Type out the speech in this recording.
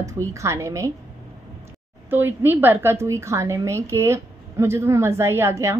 हुई खाने में, तो इतनी बरकत हुई खाने में कि मुझे तो मज़ा ही आ गया।